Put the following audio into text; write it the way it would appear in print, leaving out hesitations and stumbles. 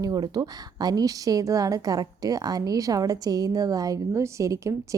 കൊടുത്തു. അനീഷ് ചെയ്തതാണ് കറക്റ്റ്. അനീഷ് അവിടെ ചെയ്യുന്നതായിരുന്നു ശരിക്കും.